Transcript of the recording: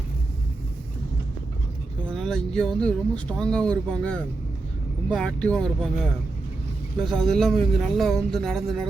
So அதனால் இங்கே வந்து ரொம்ப ஸ்ட்ராங்காகவும் இருப்பாங்க, ரொம்ப ஆக்டிவாகவும் இருப்பாங்க. ப்ளஸ் அது இல்லாமல் இவங்க நல்லா வந்து நடந்து நடந்து.